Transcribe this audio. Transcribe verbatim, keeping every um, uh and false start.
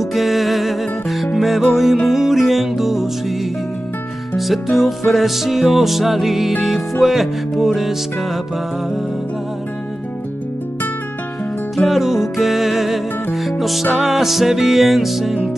Que me voy muriendo si se te ofreció salir y fue por escapar. Claro que nos hace bien sentir.